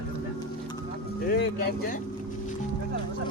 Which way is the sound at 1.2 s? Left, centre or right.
Left.